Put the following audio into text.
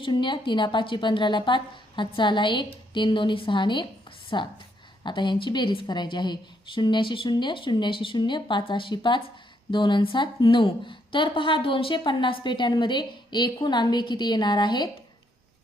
0, 3 5 15ला 5, हातचा आला 1, 3 2 6 आणि 1 7. आता ह्यांची बेरीज करायची आहे. 0 0 0 0, 5 5, 2 आणि 7 9. तर पहा, 250 पेट्यांमध्ये एकूण आंबे किती येणार आहेत?